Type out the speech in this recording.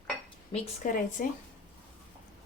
Mix करायचे.